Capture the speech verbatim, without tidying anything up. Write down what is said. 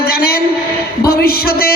জানেন, ভবিষ্যতে।